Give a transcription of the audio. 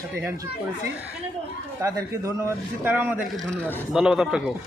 সাথে হ্যান্ডশেক করেছি, তাদেরকে ধন্যবাদ দিচ্ছি, তারা আমাদেরকে ধন্যবাদ দিচ্ছে। ধন্যবাদ আপনাকেও।